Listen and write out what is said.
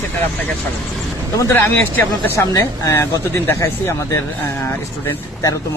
Centre আপনাকে স্বাগত। তো বন্ধুরা, আমি এসেছি আপনাদের সামনে, গতদিন দেখাইছি আমাদের স্টুডেন্ট 13তম।